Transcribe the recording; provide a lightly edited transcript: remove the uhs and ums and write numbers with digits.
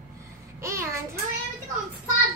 And